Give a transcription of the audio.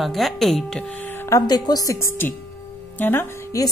आ गया 8। अब देखो 60 है ना, ये।